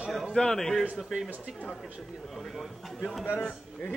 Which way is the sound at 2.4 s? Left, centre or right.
Centre.